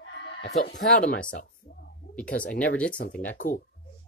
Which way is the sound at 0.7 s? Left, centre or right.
Left.